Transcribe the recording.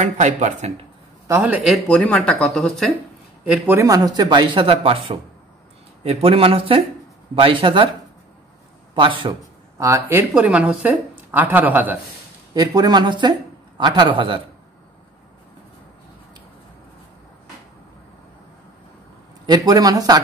5%। তাহলে এর পরিমাণটা কত হচ্ছে? এর পরিমাণ হচ্ছে 22,500, এর পরিমাণ হচ্ছে 22,500, আর এর পরিমাণ হচ্ছে 18,000, এর পরিমাণ হচ্ছে 18,000, এর পরিমাণ হচ্ছে।